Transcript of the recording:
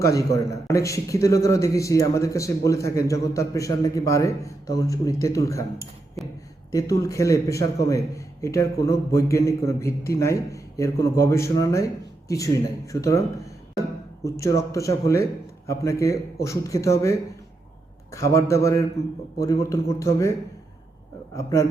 কাজই করে না। অনেক শিক্ষিত লোকেরাও দেখেছি আমাদের কাছে বলে থাকেন, যখন তার প্রেশার নাকি বাড়ে তখন উনি তেঁতুল খান। তেঁতুল খেলে প্রেশার কমে, এটার কোনো বৈজ্ঞানিক কোনো ভিত্তি নাই, এর কোনো গবেষণা নাই, কিছুই নাই। সুতরাং উচ্চ রক্তচাপ হলে আপনাকে ওষুধ খেতে হবে, খাবার দাবারের পরিবর্তন করতে হবে, আপনার।